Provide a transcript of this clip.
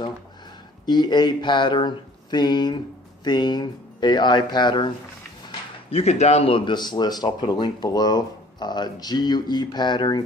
EA pattern, theme, theme, AI pattern. You could download this list. I'll put a link below. GUE pattern,